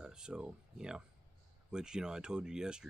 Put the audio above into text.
So, yeah. Which, you know, I told you yesterday.